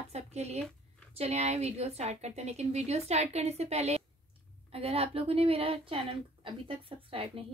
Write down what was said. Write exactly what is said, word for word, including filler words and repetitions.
आप सबके लिए। चलें आए वीडियो स्टार्ट करते हैं, लेकिन वीडियो स्टार्ट करने से पहले अगर आप लोगों ने मेरा चैनल अभी तक सब्सक्राइब नहीं।